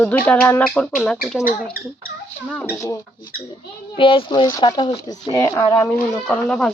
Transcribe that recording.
দুইটা রান্না করবো না, কুটা নিব আর কি। পেঁয়াজ মরিচ কাটা হইতেছে, আর আমি হলো করলা ভাজি।